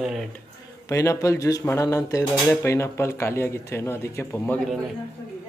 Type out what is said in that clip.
Pineapple juice ಮಾಡೋಣ ಅಂತ ಇದ್ರೆ ಪೈನಾಪಲ್ ಖಾಲಿಯಾಗಿತ್ತು ಏನೋ, ಅದಕ್ಕೆ ಪೊಮ್ಮಗ್ರನೆ.